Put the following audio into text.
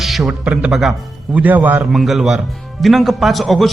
शेवटपर्यंत बघा. उद्या वार मंगळवार, दिनांक 5 ऑगस्ट.